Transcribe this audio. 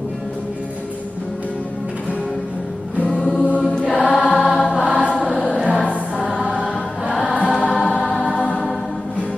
Ku dapat merasakan.